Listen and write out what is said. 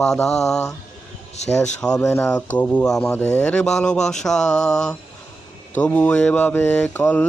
বাধা, শেষ হবে না কবু আমাদের ভালোবাসা। তবু এভাবে।